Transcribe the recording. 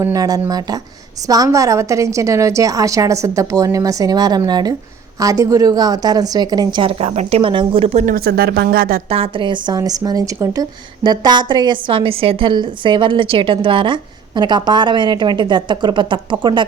ఉన్నాడనమాట. స్వామివారు అవతరించిన రోజే ఆషాఢ శుద్ధ పౌర్ణిమ శనివారం నాడు ఆది గురువుగా అవతారం స్వీకరించారు. కాబట్టి మనం గురు పూర్ణిమ సందర్భంగా దత్తాత్రేయ స్వామిని స్మరించుకుంటూ దత్తాత్రేయ స్వామి సేవలు చేయటం ద్వారా మనకు అపారమైనటువంటి దత్తకృప తప్పకుండా.